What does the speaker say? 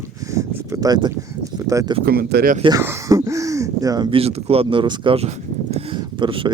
Спитайте в коментарях, я вам більш докладно розкажу, про що.